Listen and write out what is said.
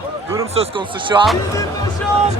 Durum söz konusu şu an.